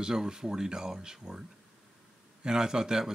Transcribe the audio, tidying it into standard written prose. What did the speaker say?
Was over $40 for it. And I thought that was